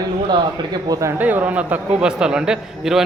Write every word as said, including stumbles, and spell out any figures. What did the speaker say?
కూడా అక్కడికే పోతాయంటే ఎవరైనా తక్కువ బస్తాలు అంటే ఇరవై.